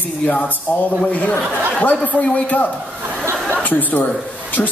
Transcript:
Yachts all the way here. Right before you wake up. True story. True.